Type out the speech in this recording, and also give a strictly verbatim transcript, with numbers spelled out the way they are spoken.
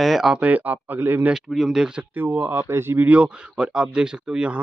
आप आप अगले नेक्स्ट वीडियो में देख सकते हो आप ऐसी वीडियो। और आप देख सकते हो यहाँ।